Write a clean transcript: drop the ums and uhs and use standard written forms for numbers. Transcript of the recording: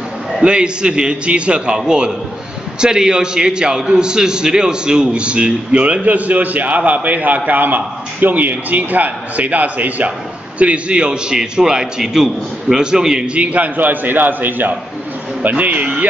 类似题基测考过的，这里有写角度40、60、50，有人就只有写阿尔法、贝塔、伽马，用眼睛看谁大谁小。这里是有写出来几度，有的是用眼睛看出来谁大谁小，反正也一样。